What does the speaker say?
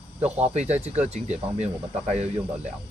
这花费在这个景点方面，我们大概要用到两。